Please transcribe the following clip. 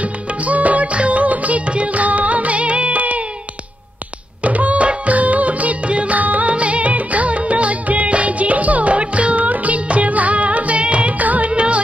Photo खिंचवावे, photo खिंचवावे दोनों जने जी, photo खिंचवावे दोनों।